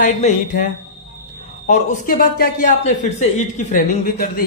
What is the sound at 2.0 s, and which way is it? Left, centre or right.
Speech, left.